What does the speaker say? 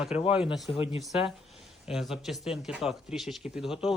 Накриваю на сьогодні все. Запчастинки так, трішечки підготовлені.